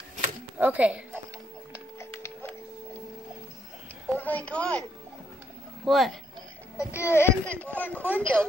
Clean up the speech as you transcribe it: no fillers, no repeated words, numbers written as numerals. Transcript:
Okay. Oh my god. What? I did an epic parkour jump.